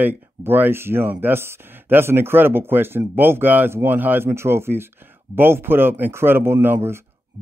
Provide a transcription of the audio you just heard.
Bryce Young? That's an incredible question. Both guys won Heisman trophies. Both put up incredible numbers.